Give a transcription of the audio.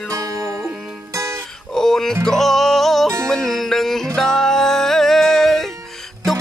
លួងអូនក៏មិននឹងដែរ។